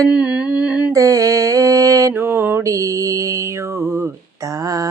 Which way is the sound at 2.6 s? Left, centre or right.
Right.